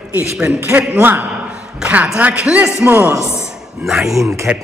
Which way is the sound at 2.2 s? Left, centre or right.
Right.